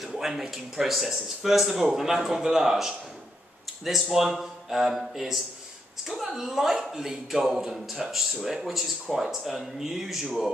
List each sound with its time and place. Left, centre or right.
0.0 s a man's voice: centre